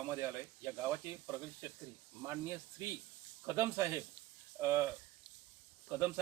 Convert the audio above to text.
गावामध्ये आलोय. या गावाचे प्रगत शेतकरी माननीय श्री कदम साहेब. कदम.